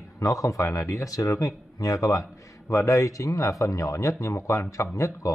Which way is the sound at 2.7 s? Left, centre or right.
Left.